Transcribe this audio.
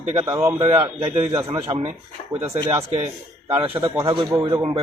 থেকে তারাও আমরা যাইতে দিতে আছে না সামনে, কইতাছে যে আজকে তার সাথে কথা কইব ওইরকম।